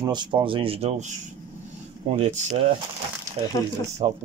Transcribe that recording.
Nossos pãozinhos doces, onde é de ser. É isso, só.